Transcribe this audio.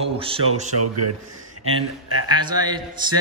So, so good. And as I said,